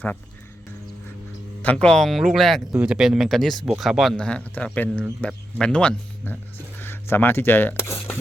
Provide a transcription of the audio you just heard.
ครับ ถังกรองลูกแรกคือจะเป็นแมงกานีสบวกคาร์บอนนะฮะจะเป็นแบบ manual นะ สามารถที่จะ